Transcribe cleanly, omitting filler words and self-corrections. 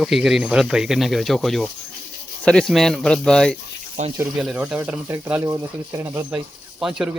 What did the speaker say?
ચોખ્ખી કરીને ભરતભાઈ કરી નાખ્યો ચોખ્ખો. જુઓ, સર્વિસમેન ભરતભાઈ 500 રૂપિયા લે. રોટાવેટરમાં ટ્રેક્ટર હાલ્યો હોય એટલે સર્વિસ કરીને ભરતભાઈ 500 રૂપિયા.